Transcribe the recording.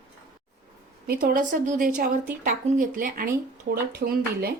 मी थोडंसं दूध याच्यावरती टाकून घेतले आणि थोडं ठेवून दिले.